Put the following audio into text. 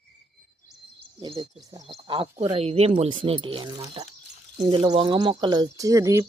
ఇది వచ్చేసి ఆకుకూర, ఇవే మొలిసినవి అనమాట. ఇందులో వంగ మొక్కలు వచ్చి.